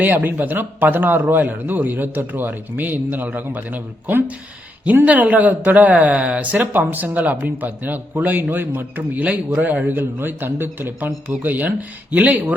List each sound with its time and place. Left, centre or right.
0.0 s a man's voice: right